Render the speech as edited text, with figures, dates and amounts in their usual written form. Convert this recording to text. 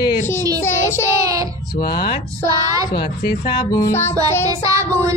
शीन से शेर। स्वाद। स्वाद। स्वाद से साबुन। स्वाद से साबुन।